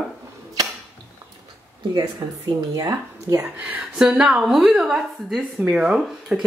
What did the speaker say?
You guys can see me, yeah? Yeah. So now moving over to this mirror. Okay,